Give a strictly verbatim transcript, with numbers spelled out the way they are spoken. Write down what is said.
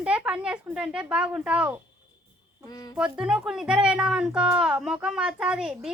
అంటే పని చేసుకుంటుంటే బాగుంటావు. పొద్దున నిద్ర పోయినావు అనుకో, ముఖం వచ్చాది.